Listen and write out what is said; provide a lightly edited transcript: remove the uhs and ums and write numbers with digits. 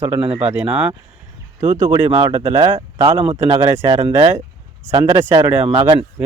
சொல்கிறேன்னு வந்து பார்த்தீங்கன்னா, தூத்துக்குடி மாவட்டத்தில் தாளமுத்து நகரை சேர்ந்த சந்திரசேகருடைய மகன்.